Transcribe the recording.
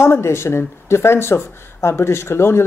Commendation in defense of British colonialism.